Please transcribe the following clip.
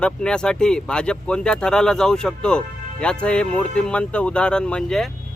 हडपण्यासाठी भाजप कोणत्या थराला जाऊ शकतो याचं हे मूर्तिमंत उदाहरण म्हणजे.